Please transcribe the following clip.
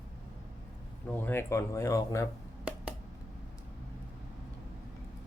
ลงให้ก่อนหวยออกนะครับ